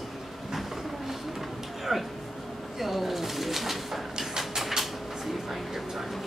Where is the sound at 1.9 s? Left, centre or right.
Centre.